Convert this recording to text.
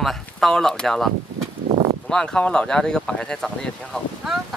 们到我老家了，我妈，你看我老家这个白菜长得也挺好。啊，